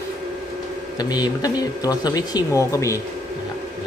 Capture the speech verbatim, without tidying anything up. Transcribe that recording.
จะมีมันจะมีตัว switching mode ก็มีนะครับ